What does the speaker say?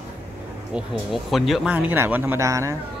โอ้โห คนเยอะมากนี่ขนาดวันธรรมดานะ